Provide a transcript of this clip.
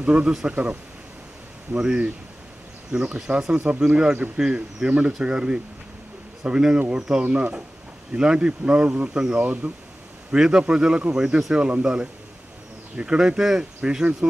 దురదృష్టకరం. మరి నేను ఒక శాసనసభ్యునిగా డిప్యూటీ డిఎంఎన్హెచ్ గారిని సవినయంగా కోరుతా ఉన్నా, ఇలాంటి పునరావృతం కావద్దు. పేద ప్రజలకు వైద్య సేవలు అందాలి. ఎక్కడైతే పేషెంట్స్